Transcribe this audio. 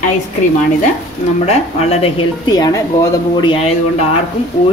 ഐസ്ക്രീമാണിത്. നമ്മുടെ വളരെ ഹെൽത്തിയാണ്. ഗോതമ്പ് പൊടി ആയതുകൊണ്ട് ആർക്കും.